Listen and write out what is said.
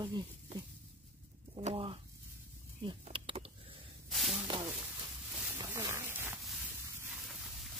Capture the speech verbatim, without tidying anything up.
Wow. Wow.